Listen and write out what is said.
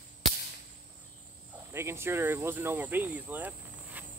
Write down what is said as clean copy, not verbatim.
Making sure there wasn't no more babies left.